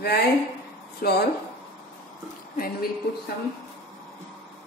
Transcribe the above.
Dry flour and we'll put some.